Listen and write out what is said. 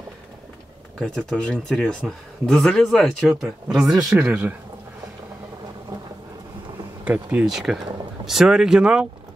Катя тоже интересно. Да залезай, что ты, разрешили же. Копеечка. Все оригинал?